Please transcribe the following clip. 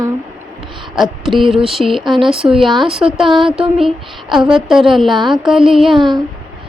अत्री ऋषी अनसुया सुता तुम्ही अवतरला कलिया.